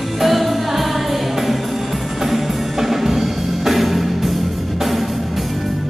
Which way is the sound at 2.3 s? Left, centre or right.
Centre.